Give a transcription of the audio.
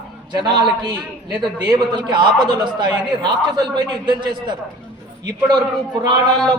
జనాలకి లేదా దేవతలకి ఆపదలు వస్తాయని రాక్షసులపైన యుద్ధం చేస్తారు. ఇప్పటి వరకు పురాణాల్లో.